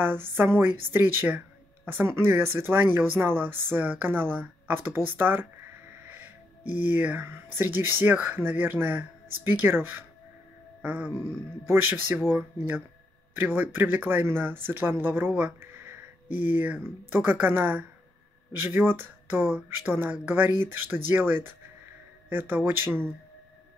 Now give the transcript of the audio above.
О самой встрече, ну и о Светлане я узнала с канала Автополстар. И среди всех, наверное, спикеров больше всего меня привлекла именно Светлана Лаврова. И то, как она живет, то, что она говорит, что делает, это очень